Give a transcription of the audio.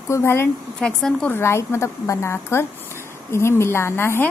Equivalent fraction को right मतलब बनाकर इन्हें मिलाना है।